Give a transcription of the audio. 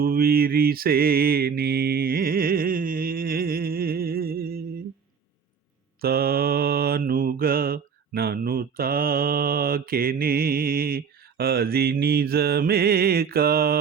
విరిసేనే. తానుగా నన్ను తాకెనే, అది నిజమే.